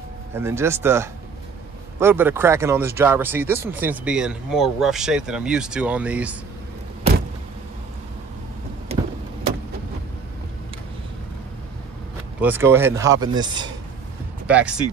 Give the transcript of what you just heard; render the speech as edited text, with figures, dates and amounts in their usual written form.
And then just a little bit of cracking on this driver's seat. This one seems to be in more rough shape than I'm used to on these. But let's go ahead and hop in this back seat.